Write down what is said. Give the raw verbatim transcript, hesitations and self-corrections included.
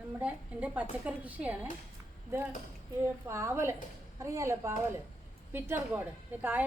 നമ്മുടെ എന്റെ പച്ചക്കറി കൃഷിയാണ് ഇത്. ഈ പാവൽ അറിയാലോ, പാവൽ, ബിറ്റർ ഗോർഡ്. ഇത് കായ.